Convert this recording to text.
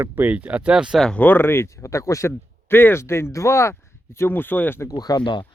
Кипить, а це все горить. Отако ще тиждень-два, і цьому соняшнику хана.